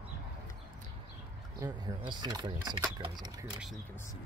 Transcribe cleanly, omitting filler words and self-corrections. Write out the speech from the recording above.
Here, let's see if I can set you guys up here so you can see.